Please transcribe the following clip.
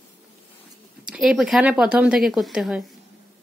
এইখানে প্রথম থেকে করতে হয়।